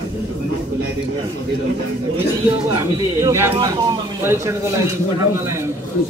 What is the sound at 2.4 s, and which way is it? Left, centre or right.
Speech, centre.